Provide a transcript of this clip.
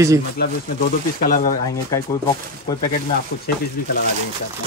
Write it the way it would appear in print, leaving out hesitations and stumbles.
जी। मतलब इसमें दो दो पीस कलर आएंगे, कहीं कोई बॉक्स कोई पैकेट में आपको 6 पीस भी कलर आ जाएंगे साथ में।